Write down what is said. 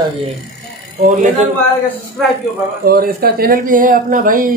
भी है और लेकिन सब्सक्राइब और इसका चैनल भी है अपना भाई।